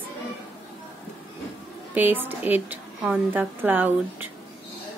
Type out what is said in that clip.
Paste it on the cloud.